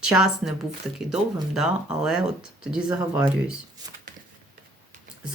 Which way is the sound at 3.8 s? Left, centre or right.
Centre.